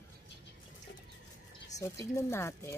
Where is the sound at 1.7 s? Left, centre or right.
Centre.